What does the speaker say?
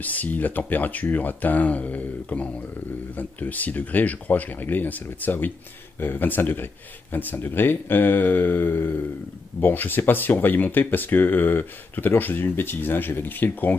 Si la température atteint 26 degrés, je crois, je l'ai réglé, hein, ça doit être ça, oui, 25 degrés. 25 degrés. Bon, je sais pas si on va y monter parce que tout à l'heure je dis une bêtise, hein, j'ai vérifié le courant.